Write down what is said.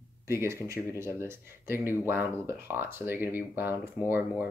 biggest contributors of this, they're going to be wound a little bit hot. So they're going to be wound with more and more.